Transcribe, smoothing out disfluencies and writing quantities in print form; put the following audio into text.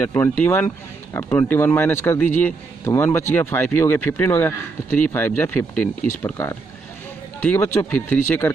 21, अब 21 माइनस कर दीजिए तो 1 बच गया, 5 ही हो गया, 15 हो गया, तो 3 5 जा 15, इस प्रकार। ठीक है बच्चों, फिर 3 से कर।